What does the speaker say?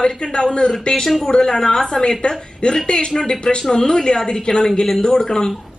അവർക്കുണ്ടാവുന്ന irritation കൂടുതലാണ്. ആ സമയത്ത് ഇറിറ്റേഷനും ഡിപ്രഷനും ഒന്നും ഇല്ലാതിരിക്കണമെങ്കിൽ എന്ത് കൊടുക്കണം?